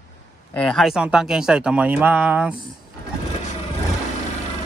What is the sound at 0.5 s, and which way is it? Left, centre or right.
Speech, centre.